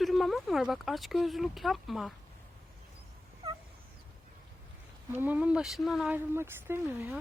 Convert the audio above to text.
Sürü mamam var bak, aç gözlülük yapma. Mamanın başından ayrılmak istemiyor ya.